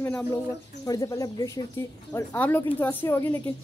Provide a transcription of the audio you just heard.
मैंने आप लोगों को थोड़ी देर पहले अपडेट शेयर की और आप लोग के लिए तो ऐसी होगी, लेकिन।